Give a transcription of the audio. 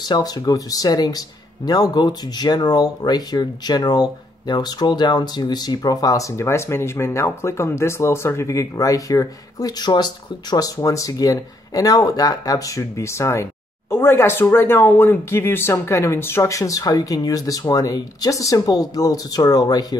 So go to settings, now go to general, right here, general. Now scroll down till you see profiles and device management. Now click on this little certificate right here, click trust, click trust once again, and now that app should be signed. Alright guys, so right now I want to give you some kind of instructions how you can use this one, just a simple little tutorial right here.